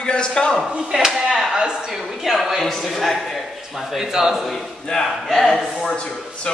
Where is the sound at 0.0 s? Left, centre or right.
Left.